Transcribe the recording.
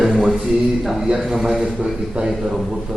Емоції, як на мене, то і та робота.